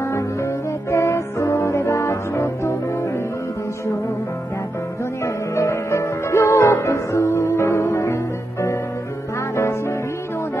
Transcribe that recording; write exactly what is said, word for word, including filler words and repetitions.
に入れて、それはちょっと無理でしょう。だけどね、ようこそ悲しみの。